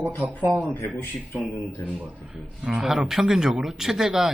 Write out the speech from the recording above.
다 포함하면 150 정도는 되는 것 같아요. 하루 평균적으로 최대가.